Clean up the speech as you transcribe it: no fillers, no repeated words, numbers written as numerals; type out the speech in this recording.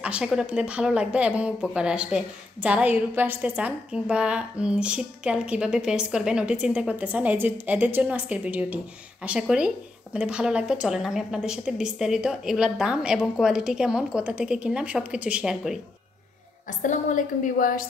আশা করি আপনাদের ভালো লাগবে এবং উপকার আসবে। যারা ইউরোপে আসতে চান কিংবা শীতকাল কীভাবে ফেস করবেন ওটি চিন্তা করতে চান, এদের জন্য আজকের ভিডিওটি আশা করি আপনাদের ভালো লাগবে। চলেন আমি আপনাদের সাথে বিস্তারিত এগুলোর দাম এবং কোয়ালিটি কেমন, কোথা থেকে কিনলাম সব কিছু শেয়ার করি। আসসালামু আলাইকুম ভিউয়ার্স,